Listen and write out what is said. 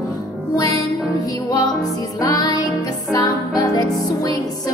When he walks, he's like a samba that swings.